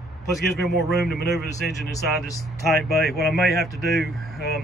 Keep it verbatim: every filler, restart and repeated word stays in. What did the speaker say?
Plus it gives me more room to maneuver this engine inside this tight bay. What I may have to do, um,